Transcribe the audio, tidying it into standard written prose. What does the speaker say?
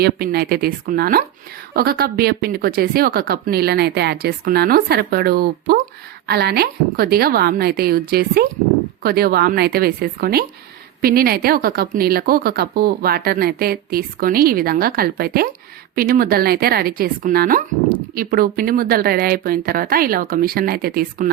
బియ్యపిండి అయితే తీసుకున్నాను. ఒక కప్ బియ్యపిండికి వచ్చేసి ఒక కప్ నీళ్ళని అయితే యాడ్ చేసుకున్నాను. సరిపడు ఉప్పు, అలానే కొద్దిగా వామ్ను అయితే యూజ్ చేసి కొద్దిగా వామ్ను అయితే వేసేసుకొని పిండిని అయితే ఒక కప్పు నీళ్ళకు ఒక కప్పు వాటర్ని అయితే తీసుకొని ఈ విధంగా కలిపి అయితే పిండి ముద్దలను అయితే రెడీ చేసుకున్నాను. ఇప్పుడు పిండి ముద్దలు రెడీ అయిపోయిన తర్వాత ఇలా ఒక మిషన్ అయితే తీసుకున్నాను.